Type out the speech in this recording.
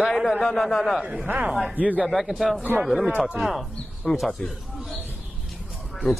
No. You just got back in town? Come over here. Let me talk to you. Let me talk to you.